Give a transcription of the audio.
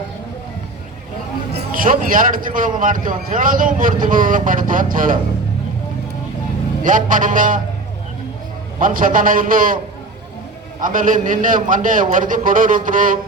ಸುಮ್ 2 ತಿಂಗಳೊಳಗೆ ಮಾಡ್ತೀವಿ ಅಂತ ಹೇಳೋದು, 3 ತಿಂಗಳೊಳಗೆ ಮಾಡ್ತೀವಿ ಅಂತ ಹೇಳೋದು. ಯಾಕೆ ಮಾಡಿಲ್ಲ? ಮನ್ಸತನ ಇಲ್ಲೋ. ಆಮೇಲೆ ನಿನ್ನೆ ಮೊನ್ನೆ ವರದಿ ಕೊಡೋರಿದ್ರು.